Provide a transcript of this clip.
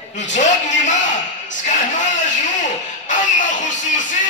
لزوگ نیما سکرما لجو اما خصوصی۔